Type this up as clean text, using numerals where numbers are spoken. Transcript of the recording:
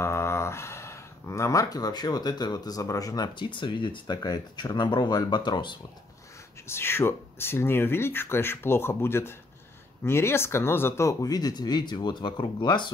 На марке вообще вот эта вот изображена птица, видите, такая, это чернобровый альбатрос. Вот. Сейчас еще сильнее увеличу, конечно, плохо будет не резко, но зато увидите, видите, вот вокруг глаз